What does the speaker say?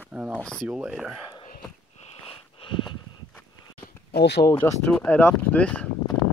And I'll see you later. Also, just to add up to this,